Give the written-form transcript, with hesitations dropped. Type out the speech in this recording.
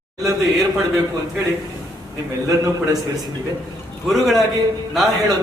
ಎಲ್ಲರದ್ದು ಏರ್ಪಡಬೇಕು ಅಂತ ಹೇಳಿ ನಿಮ್ಮೆಲ್ಲರನ್ನೂ ಕೂಡ ಸೇರಿಸಿದ್ದೀವಿ. ಗುರುಗಳಾಗಿ ನಾ ಹೇಳೋದು.